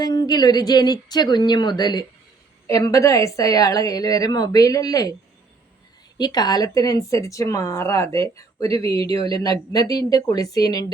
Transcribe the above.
ഏതെങ്കിലും ഒരു ജനിച്ച കുഞ്ഞ് മുതൽ 80 വയസ്സായ ആളെ കയ്യിൽ വരെ മൊബൈലല്ലേ? ഈ കാലത്തിനനുസരിച്ച് മാറാതെ ഒരു വീഡിയോയിൽ നഗ്നതയുണ്ട്, കുളിസീനുണ്ട്.